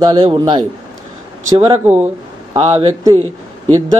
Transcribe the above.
ఉన్నాయి. చివరకు ఆ వ్యక్తి ఇద్దరు.